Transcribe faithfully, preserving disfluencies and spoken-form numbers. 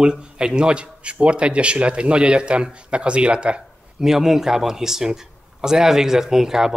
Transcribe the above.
Egy nagy sportegyesület, egy nagy egyetemnek az élete. Mi a munkában hiszünk, az elvégzett munkában.